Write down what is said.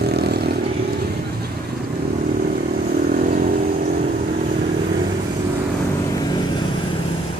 (no speech)